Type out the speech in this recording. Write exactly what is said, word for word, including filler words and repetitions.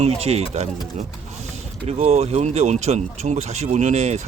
위치에 있다는 거죠. 그리고 해운대 온천 천구백사십오 년에.